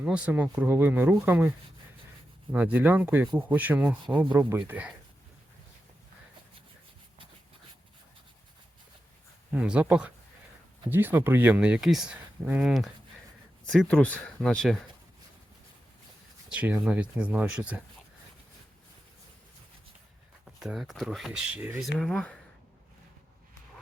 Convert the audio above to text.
Наносимо круговими рухами на ділянку, яку хочемо обробити. Запах дійсно приємний, якийсь цитрус, наче, чи я навіть не знаю, що це. Так, трохи ще візьмемо.